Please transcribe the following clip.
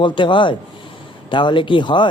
বলতে হয়? তাহলে কি হয়?